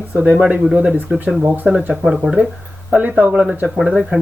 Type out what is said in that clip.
So ದಯಮಾಡಿ ವಿಡಿಯೋದ description ಬಾಕ್ಸನ್ನು check ಮಾಡ್ಕೊಳ್ರಿ. ಅಲ್ಲಿ ತಾವುಗಳನ್ನು ಚೆಕ್ ಮಾಡಿದ್ರೆ.